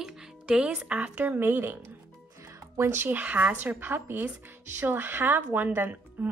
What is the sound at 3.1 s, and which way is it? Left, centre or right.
A woman's voice, right.